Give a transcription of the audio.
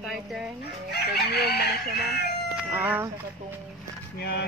Carter na. Premium man na siya, ma'am. Ah. Sa katong Nga.